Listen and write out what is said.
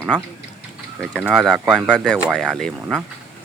နော်ကျွန်တော်ကဒါ coil ပတ်တဲ့ wire လေးပေါ့နော်။